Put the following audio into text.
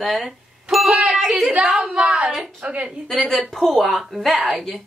På väg till Danmark! Okej, Den heter På väg.